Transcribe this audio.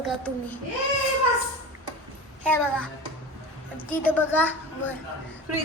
बघा तुम्ही, हे बघा, तिथं बघा वर.